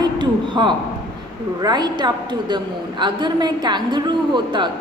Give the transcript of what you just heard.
To hop right up to the moon. अगर मैं kangaroo होता।